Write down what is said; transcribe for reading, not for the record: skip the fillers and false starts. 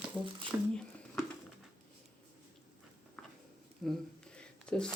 Копчені. Це.